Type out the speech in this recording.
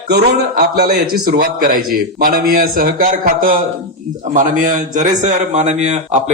करून आपल्याला याची सुरुवात करायची आहे. माननीय सहकार खातं, माननीय जरे सर, माननीय आपले.